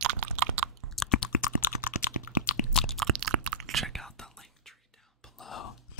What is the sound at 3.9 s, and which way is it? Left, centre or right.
Whispering, centre.